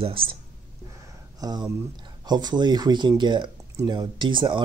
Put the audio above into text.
Zest. Hopefully we can get, decent audio.